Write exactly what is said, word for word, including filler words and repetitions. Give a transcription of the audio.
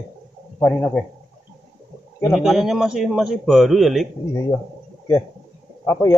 Panina gue. Ini kayaknya masih masih baru ya, Lik. Iya iya. Oke. Apa ya?